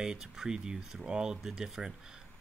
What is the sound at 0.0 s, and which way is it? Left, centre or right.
Speech, centre.